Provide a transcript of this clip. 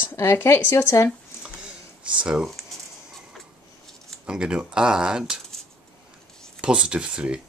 Okay, it's your turn. So I'm going to add positive 3.